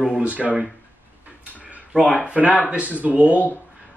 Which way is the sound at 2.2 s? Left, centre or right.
Right.